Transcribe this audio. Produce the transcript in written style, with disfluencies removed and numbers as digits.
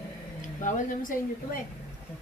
Bawal naman sa inyo to eh.